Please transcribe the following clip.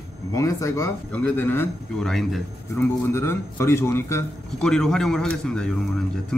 멍게살과 연결되는 요 라인들, 이런 부분들은 결이 좋으니까 국거리로 활용을 하겠습니다. 이런 거는 이제 등.